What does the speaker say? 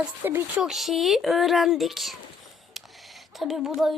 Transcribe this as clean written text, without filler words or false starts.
Derste birçok şeyi öğrendik. Tabi bu da.